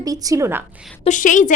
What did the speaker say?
দিচ্ছিল না। তো সেই।